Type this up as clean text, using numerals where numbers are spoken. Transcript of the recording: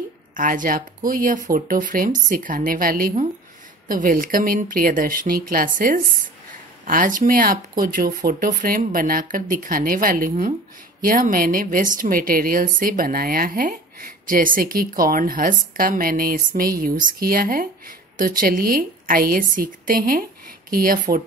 आज आपको यह फोटो फ्रेम सिखाने वाली हूँ। तो welcome in Priyadarshini classes. आज मैं आपको जो फोटो फ्रेम बनाकर दिखाने वाली हूँ यह मैंने वेस्ट मटेरियल से बनाया है, जैसे कि कॉर्न हस्क का मैंने इसमें यूज़ किया है। तो चलिए आइए सीखते हैं कि यह फोटो।